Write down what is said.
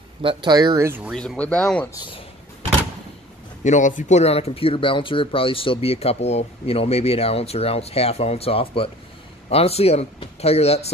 That tire is reasonably balanced. You know, if you put it on a computer balancer, it'd probably still be a couple, you know, maybe an ounce or ounce, half ounce off. But honestly, on a tire that